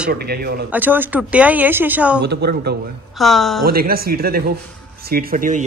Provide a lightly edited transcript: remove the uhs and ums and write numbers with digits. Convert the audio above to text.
टूट गया ये वाला। अच्छा, वो टूटिया ही है शीशा वो। वो तो पूरा टूटा हुआ है। हाँ। वो देखना सीट पे देखो, सीट फटी हुई है।